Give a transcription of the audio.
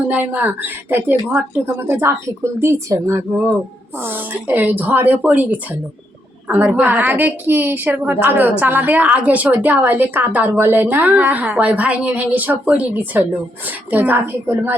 নাই মা, তাইতে ঘরটুকু আমাকে জাফিকুল দিচ্ছে মা গো। এই ঝড়ে পড়ে গেছিল আমার। আগে কি কিসের ঘর ছিল? চালা দেয়া? আগে সব দেওয়ালে কাদার বলে না, হ্যাঁ। ওই ভেঙে ভেঙে সব পড়ে গেছিল। তো জাফিকুল মা।